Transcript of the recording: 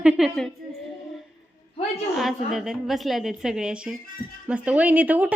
असं द्या तर बसल्या देत सगळे असे मस्त. वहिनी तर उठ.